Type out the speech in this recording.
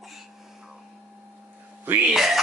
Yeah.